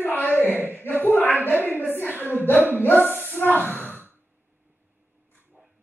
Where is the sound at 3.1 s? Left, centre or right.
Left.